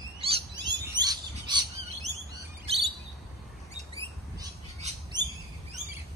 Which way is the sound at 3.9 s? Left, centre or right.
Centre.